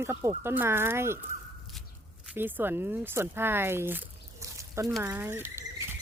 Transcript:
ก็ปลูกต้นไม้ มีสวนไผ่ ต้นไม้